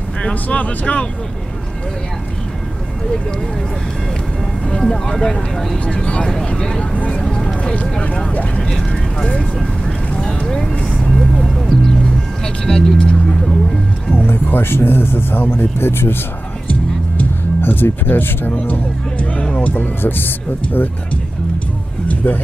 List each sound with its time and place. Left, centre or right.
0.3 s speech: left
4.9 s speech: centre
5.9 s speech: left
6.2 s speech: centre
6.8 s speech: left
7.2 s a sound: left
8.3 s speech: left
10.1 s vehicle: centre
12.6 s speech: centre
14.1 s speech: left
17.6 s speech: left
18.5 s speech: left
20.0 s speech: left
22.0 s vehicle: left